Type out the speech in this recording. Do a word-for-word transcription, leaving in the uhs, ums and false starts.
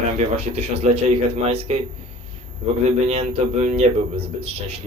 Obrębie właśnie Tysiąclecia i Hetmańskiej, bo gdyby nie, to bym nie byłby zbyt szczęśliwy.